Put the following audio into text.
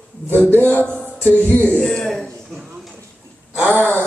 The deaf to hear.